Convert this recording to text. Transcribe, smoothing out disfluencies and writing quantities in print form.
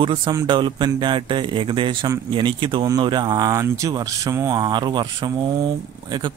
Tourism ഡെവലപ്മെൻറ്റിനായിട്ട് ഏകദേശം എനിക്ക് തോന്നുന്ന ഒരു 5 വർഷമോ 6 വർഷമോ ഒക്കെ.